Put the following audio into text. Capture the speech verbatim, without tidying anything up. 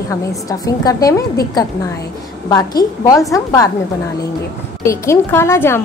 हमें स्टफिंग करने में दिक्कत ना आए। बाकी बॉल्स हम बाद में बना लेंगे। लेकिन काला जाम।